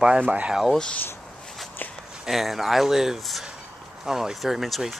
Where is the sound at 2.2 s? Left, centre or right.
Centre.